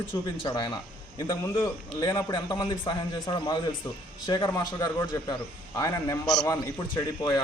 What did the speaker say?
చూపించాడు ఆయన. ఇంతకుముందు లేనప్పుడు ఎంతమందికి సహాయం చేశాడో మాకు తెలుసు. శేఖర్ మాస్టర్ గారు కూడా చెప్పారు, ఆయన నెంబర్ 1, ఇప్పుడు చెడిపోయాడు.